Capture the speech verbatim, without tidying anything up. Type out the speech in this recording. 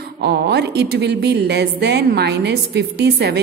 Or it will be less than minus fifty-seven.